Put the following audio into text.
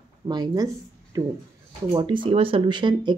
minus 2. So what is your solution?